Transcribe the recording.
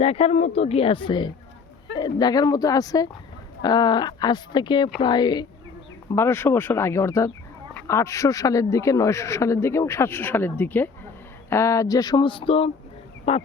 দেখার মতো কি আছে? দেখার মতো আছে। আজ থেকে প্রায় 1200 বছর আগে, অর্থাৎ 800 সালের দিকে, 900 সালের দিকে এবং 700 সালের দিকে যে সমস্ত।